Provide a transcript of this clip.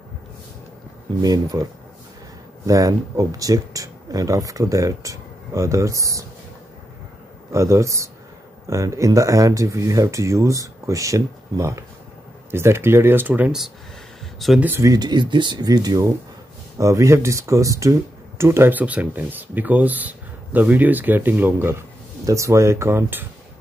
Main verb, then object, and after that others, and in the end if you have to use question mark. Is that clear, dear students? So in this video we have discussed two types of sentence. Because the video is getting longer, that's why I can't.